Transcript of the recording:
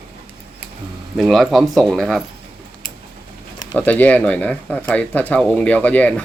100พร้อมส่งนะครับ ก็จะแย่หน่อยนะ ถ้าใครถ้าเช่าองค์เดียวก็แย่หน่อย